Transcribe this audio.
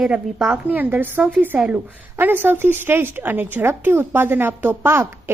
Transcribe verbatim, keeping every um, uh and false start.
રવિ પાકની અંદર સૌથી સહેલું અને સૌથી શ્રેષ્ઠ અને ઝડપથી ઉત્પાદન આપતો પાક.